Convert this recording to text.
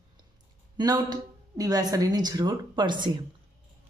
9 દીવાસળીની જરૂર પડશે.